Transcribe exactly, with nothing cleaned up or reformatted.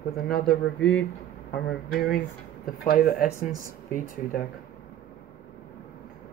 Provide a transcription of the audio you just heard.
With another review. I'm reviewing the Flavor Essence V two deck.